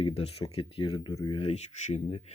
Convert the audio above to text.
Gider soket yeri duruyor. Hiçbir şeyinde.